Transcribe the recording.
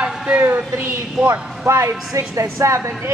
2, 3, 4, 5, 6, 7,